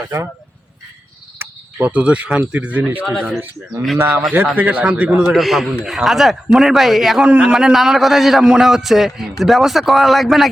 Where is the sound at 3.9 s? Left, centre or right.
Right.